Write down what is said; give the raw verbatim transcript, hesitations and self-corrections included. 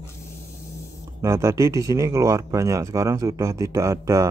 Nah, tadi di sini keluar banyak, sekarang sudah tidak ada.